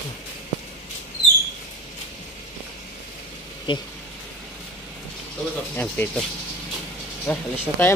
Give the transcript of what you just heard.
Okay. Ayan, pito. Alis na tayo.